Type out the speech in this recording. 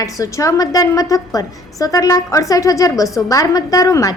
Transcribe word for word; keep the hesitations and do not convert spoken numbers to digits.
આઠસો છ મતદાન મથક પર સત્તર લાખ અડસઠ હજાર બસો બાર મતદારોમાં.